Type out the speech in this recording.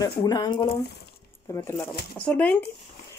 Un angolo per mettere la roba. Assorbenti.